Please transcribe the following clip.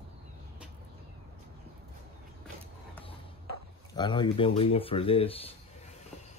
I know you've been waiting for this.